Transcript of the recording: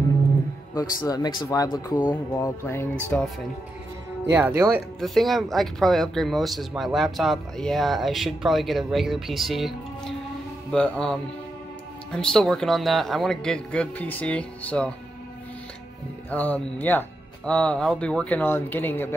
Makes the vibe look cool while playing and stuff. And yeah, the thing I could probably upgrade most is my laptop. Yeah, I should probably get a regular PC, but I'm still working on that. I want to get a good PC, so yeah, I'll be working on getting a